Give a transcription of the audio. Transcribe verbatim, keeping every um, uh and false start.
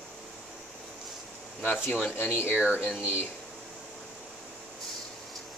I'm not feeling any air in the